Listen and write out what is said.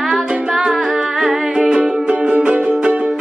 Out of mind.